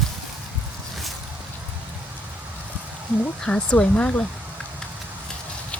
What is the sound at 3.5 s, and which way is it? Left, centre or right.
Speech, centre.